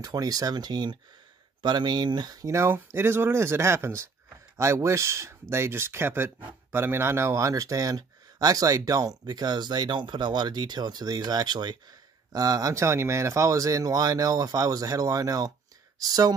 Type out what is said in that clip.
2017. But I mean, you know, it is what it is. It happens. I wish they just kept it, but I mean, I know, I understand. Actually, I don't, because they don't put a lot of detail into these, actually. I'm telling you, man, if I was in Lionel, if I was the head of Lionel, so